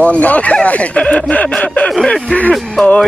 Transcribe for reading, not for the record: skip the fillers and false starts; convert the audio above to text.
Ngọc đây. Ôi.